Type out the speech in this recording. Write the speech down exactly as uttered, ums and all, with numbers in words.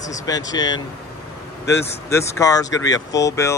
Suspension. This, this car is gonna be a full build.